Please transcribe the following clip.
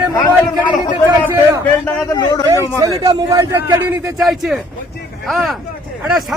Mobile কেড়ে নিতে চাইছে, এই ছেলেটা মোবাইলটা কেড়ে নিতে চাইছে। হ্যাঁ, একটা।